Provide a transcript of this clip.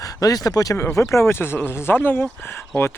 Ну, звісно, потім виправиться заново. От.